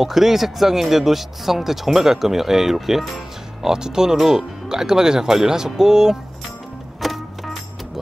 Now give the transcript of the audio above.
그레이 색상인데도 시트 상태 정말 깔끔해요. 예, 이렇게 투톤으로 깔끔하게 잘 관리를 하셨고,